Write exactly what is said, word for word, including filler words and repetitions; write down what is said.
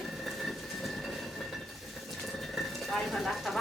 Aynen.